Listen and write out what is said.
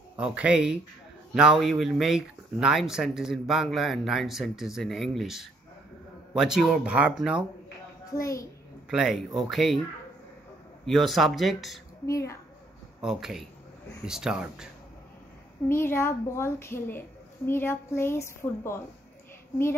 Okay, now you will make 9 sentences in Bangla and 9 sentences in English. What's your verb now? Play. Play. Okay. Your subject? Mira. Okay, start. Mira ball খেলে। Mira plays football. Mira.